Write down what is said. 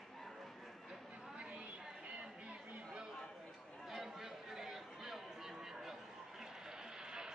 If this city can be rebuilt, then this city will be rebuilt.